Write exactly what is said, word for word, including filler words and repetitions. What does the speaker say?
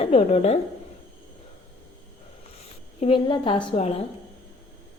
ನೋಡೋಣ. ಇವೆಲ್ಲ ದಾಸವಾಳ.